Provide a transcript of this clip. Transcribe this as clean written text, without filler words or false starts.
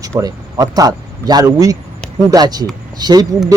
করে। অর্থাৎ যার উইক ফুট আছে সেই ফুট।